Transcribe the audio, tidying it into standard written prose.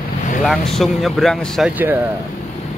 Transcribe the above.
Langsung nyebrang saja.